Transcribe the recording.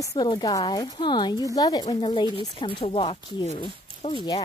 This little guy, huh? You love it when the ladies come to walk you. Oh yeah.